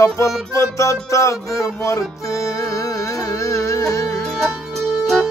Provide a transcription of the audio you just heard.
Scapă-l pe tata de moarte.